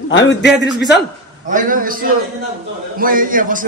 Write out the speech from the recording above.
हामी देखाइदिनुहोस् विशाल। होइन, यसो म यहाँ बसेर।